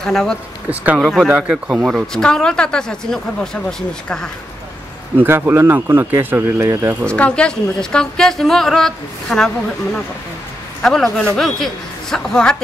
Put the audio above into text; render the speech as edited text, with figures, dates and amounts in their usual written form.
Thana o. Skang rao pho da khe khomo rao tong? Skang rao tata sa chini kha borsa borsi ni ska ha. Hing khe aphuh le nang kuno case rao rilai ya de aphuh rao? Skang case rimo, skang case rimo ro thana bo mo na ko. Abo loge loge uchih ho ha.